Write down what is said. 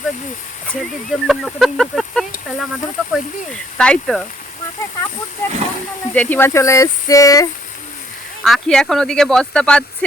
করবি, সেদিন যেমন করছি তাহলে আমাদের তো করবি। তাই তো। জেঠিমা চলে এসছে, আখি এখন ওদিকে বস্তা পাচ্ছে।